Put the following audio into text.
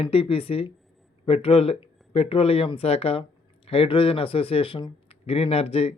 NTPC, petroleum శాఖ, hydrogen association, green energy.